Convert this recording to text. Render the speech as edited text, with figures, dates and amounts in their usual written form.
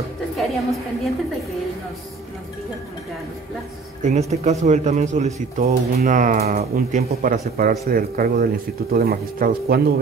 Entonces quedaríamos pendientes de que él nos diga cómo quedan los plazos. En este caso, él también solicitó un tiempo para separarse del cargo del Instituto de Magistrados. ¿Cuándo